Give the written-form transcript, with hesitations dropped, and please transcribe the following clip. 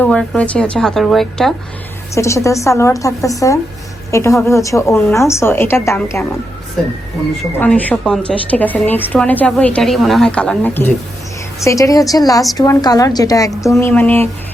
Work রয়েছে, হচ্ছে হাতার ওয়ার্কটা, সেটার সাথে সালোয়ার থাকতেছে। এটা হবে হচ্ছে ওড়না। সো এটার দাম কেমন? সেম, 1950। 1950, ঠিক আছে। নেক্সট ওয়ানে যাবো। এটারই মনে হয় কালার নাকি? জি। সেটারই হচ্ছে last one colour, যেটা একদমই মানে